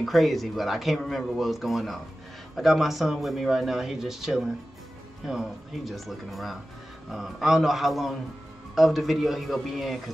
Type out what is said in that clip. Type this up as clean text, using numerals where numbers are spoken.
Crazy, but I can't remember what was going on. I got my son with me right now. He just chilling. You know, he just looking around. I don't know how long of the video he gonna be in, because